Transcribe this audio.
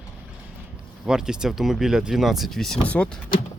Вартість автомобіля 12 800.